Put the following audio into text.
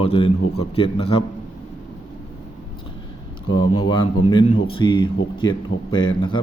จะเด่น6กับ7นะครับ ก็เมื่อวานผมเน้น64 67 68นะครับ